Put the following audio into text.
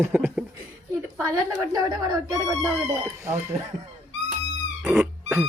ఇది 10 ఏళ్ళు కొట్టినా ఒకటే, వాడు ఒకేట కొట్టినా ఒకటే. అవుతుంది.